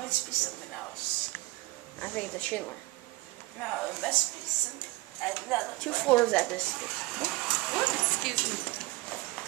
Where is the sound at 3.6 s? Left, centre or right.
Centre.